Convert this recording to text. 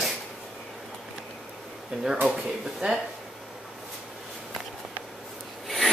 And they're okay with that.